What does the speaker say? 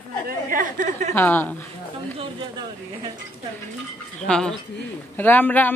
हाँ। कमजोर ज्यादा हो रही है। हाँ, राम राम।